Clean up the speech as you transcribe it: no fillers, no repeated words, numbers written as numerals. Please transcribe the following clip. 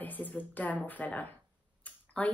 This is with dermal filler. I